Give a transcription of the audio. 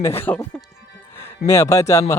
นะครับ แม่พระอาจารย์มหา